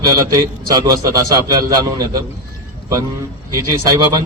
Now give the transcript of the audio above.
आपल्याला ते चालू असतात असं आपल्याला जाणून येतं. पण ही जी साईबाबांची